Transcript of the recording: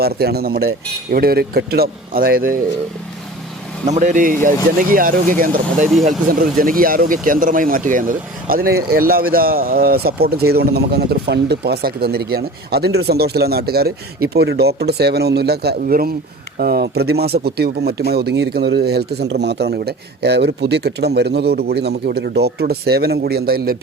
വാർത്തയാണ് നമ്മുടെ ഇവിടെ ഒരു കെട്ടിടം, അതായത് നമ്മുടെ ഒരു ജനകീയ ആരോഗ്യ കേന്ദ്രം, അതായത് ഈ ഹെൽത്ത് സെൻറ്റർ ഒരു ജനകീയ ആരോഗ്യ കേന്ദ്രമായി മാറ്റുക എന്നത്, അതിന് എല്ലാവിധ സപ്പോർട്ടും ചെയ്തുകൊണ്ട് നമുക്ക് അങ്ങനത്തെ ഒരു ഫണ്ട് പാസ്സാക്കി തന്നിരിക്കുകയാണ്. അതിൻ്റെ ഒരു സന്തോഷത്തിലാണ് നാട്ടുകാർ. ഇപ്പോൾ ഒരു ഡോക്ടറുടെ സേവനമൊന്നുമില്ല, വെറും പ്രതിമാസ കുത്തിവയ്പ്പും മറ്റുമായി ഒതുങ്ങിയിരിക്കുന്ന ഒരു ഹെൽത്ത് സെൻറ്റർ മാത്രമാണ് ഇവിടെ. ഒരു പുതിയ കെട്ടിടം വരുന്നതോടുകൂടി നമുക്കിവിടെ ഒരു ഡോക്ടറുടെ സേവനം കൂടി എന്തായാലും.